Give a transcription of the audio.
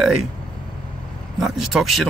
Hey, I can just talk shit.